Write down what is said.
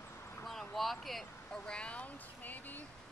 You want to walk it around, maybe.